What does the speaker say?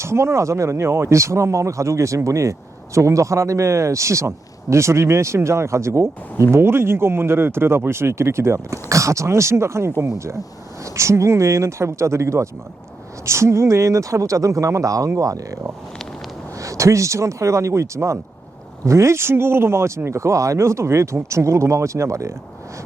첨언을 하자면은요, 이 선한 마음을 가지고 계신 분이 조금 더 하나님의 시선, 예수님의 심장을 가지고 이 모든 인권 문제를 들여다볼 수 있기를 기대합니다. 가장 심각한 인권 문제, 중국 내에 있는 탈북자들이기도 하지만 중국 내에 있는 탈북자들은 그나마 나은 거 아니에요. 돼지처럼 팔려다니고 있지만 왜 중국으로 도망을 칩니까? 그거 알면서도 왜 중국으로 도망을 치냐 말이에요.